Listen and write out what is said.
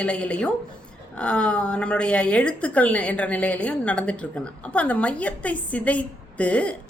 நிலையிலையும் நம்மளுடைய எழுத்துக்கள் என்ற நிலையிலையும் நடந்துட்டு இருக்குன்னு. அப்போ அந்த மையத்தை சிதைத்து.